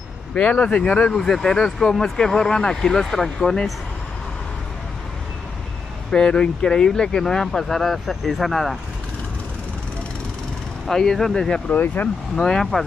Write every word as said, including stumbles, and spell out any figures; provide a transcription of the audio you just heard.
Vean los señores buseteros cómo es que forman aquí los trancones. Pero increíble que no dejan pasar a esa, esa nada. Ahí es donde se aprovechan, no dejan pasar.